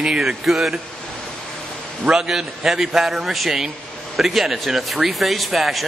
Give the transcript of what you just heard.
You needed a good, rugged, heavy pattern machine. But again, it's in a three-phase fashion.